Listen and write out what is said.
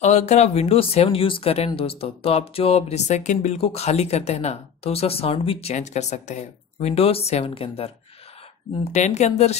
और अगर आप विंडोज़ 7 यूज़ कर रहे हैं दोस्तों, तो आप जो आप रिसाइकिल बिन को खाली करते हैं ना, तो उसका साउंड भी चेंज कर सकते हैं विंडोज़ 7 के अंदर। 10 के अंदर।